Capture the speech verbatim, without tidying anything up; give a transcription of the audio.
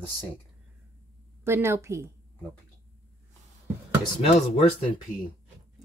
The sink. But no pee. No pee. It smells worse than pee.